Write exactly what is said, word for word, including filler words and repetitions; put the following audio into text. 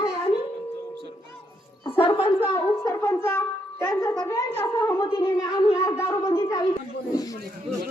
आहे आणि सरपंच, उपसरपंच त्यांच्या सगळ्यांच्या सहमतीने आम्ही आज दारूबंदीचा.